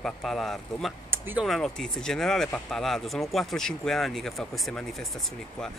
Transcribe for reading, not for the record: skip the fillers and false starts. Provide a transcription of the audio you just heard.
Pappalardo, ma vi do una notizia, il generale Pappalardo sono 4-5 anni che fa queste manifestazioni qua.